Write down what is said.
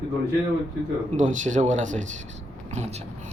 200च्या वरचीच. 200च्या वर असायची. अच्छा.